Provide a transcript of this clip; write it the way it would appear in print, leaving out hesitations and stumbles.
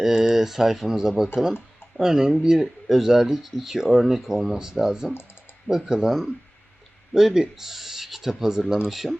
sayfamıza bakalım. Örneğin bir özellik, iki örnek olması lazım. Bakalım. Böyle bir kitap hazırlamışım.